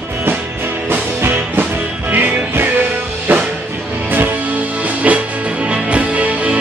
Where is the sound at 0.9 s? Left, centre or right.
Right.